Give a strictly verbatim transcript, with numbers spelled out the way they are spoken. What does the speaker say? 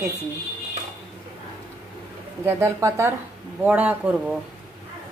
গেছি গেদাল পাতার বড়া করব।